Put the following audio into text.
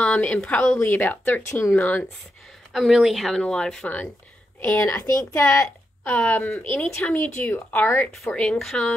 In probably about 13 months. I'm really having a lot of fun. And I think that anytime you do art for income,